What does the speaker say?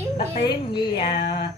Bác Tiến với.